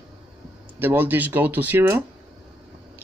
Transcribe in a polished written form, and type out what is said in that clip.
The voltage go to zero.